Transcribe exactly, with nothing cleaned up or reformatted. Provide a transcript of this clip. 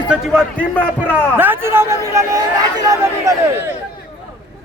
ಸಚಿವ ತಿಮ್ಮಾಪುರ. ರಾಜೀನಾಮೆ ನೀಡಲಿ, ರಾಜೀನಾಮೆ ನೀಡಲಿ.